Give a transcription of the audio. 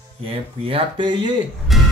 Il y a un prix à payer.